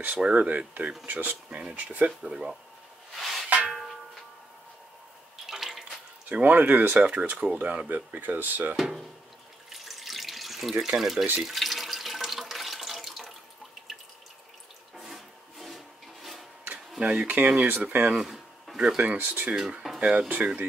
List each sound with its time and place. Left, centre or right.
0.0 s speech: right
3.2 s a sound: centre
3.4 s a sound: right
5.5 s water: centre
6.2 s speech: right
9.7 s water: centre
11.0 s speech: centre
11.3 s water: centre
15.0 s rub: centre
17.0 s speech: right
18.1 s a sound: centre
18.9 s speech: right